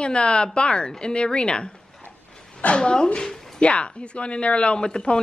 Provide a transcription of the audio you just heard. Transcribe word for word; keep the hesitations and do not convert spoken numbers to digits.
In the barn, in the arena. Alone? Yeah, he's going in there alone with the pony.